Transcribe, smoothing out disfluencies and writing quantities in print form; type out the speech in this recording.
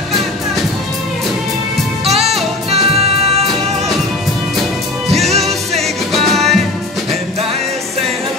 Oh no, you say goodbye and I say hello.